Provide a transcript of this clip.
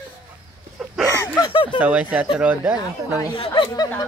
Pasaway si Ate Roda. Yung tanong.